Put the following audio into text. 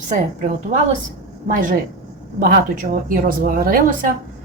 Все приготувалось, майже багато чого і розварилося.